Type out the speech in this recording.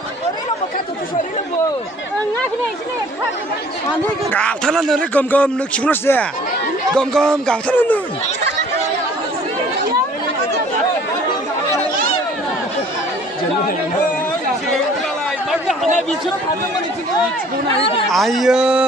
गाबथारनांदों रे गोम गोम नो खिखुनासो दे गोम गोम गाबथारनांदों। आयो।